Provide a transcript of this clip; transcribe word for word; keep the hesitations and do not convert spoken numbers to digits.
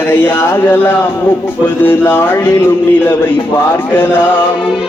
ஆகலாம், முப்பது நாளிலும் நிலவை பார்க்கலாம்.